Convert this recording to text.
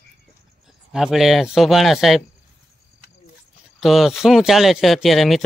આપણે શોભાણા સાહેબ, તો શું ચાલે છે અત્યારે મિત્રો?